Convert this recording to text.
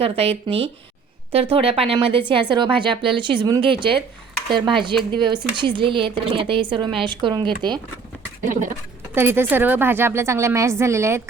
करता येत नाही. तर थोड्या पाण्यामध्येच ह्या सर्व भाज्या आपल्याला शिजवून घ्यायच्या आहेत. तर भाजी अगदी व्यवस्थित शिजलेली आहे. तर मी आता हे सर्व मॅश करून घेते. तर इथं सर्व भाज्या आपल्या चांगल्या मॅश झालेल्या आहेत.